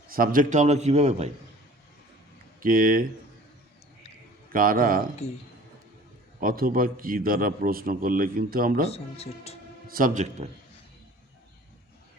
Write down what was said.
সাবজেক্টটা আমরা কিভাবে পাই? কে, কারা কি অথবা কি দ্বারা প্রশ্ন করলে কিন্তু আমরা সাবজেক্ট। সাবজেক্ট পাই।